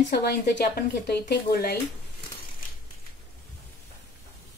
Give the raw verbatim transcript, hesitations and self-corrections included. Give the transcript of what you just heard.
सव्वा इंचची आपण घेतो इथे गोलाई.